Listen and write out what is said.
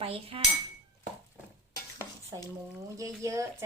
ไปค่ะ ใส่หมูเยอะๆ